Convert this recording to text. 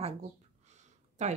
تعجب. طيب.